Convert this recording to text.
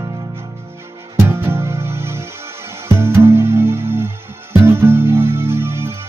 (no speech)